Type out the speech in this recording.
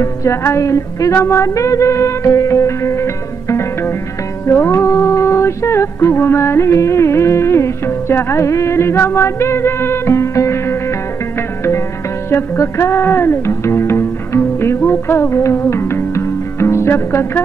Jacayl igama dhigin, soo sharaf kuguma lihi, shuf jacayl igama dhigin, shafka kaale igu qabo shafka.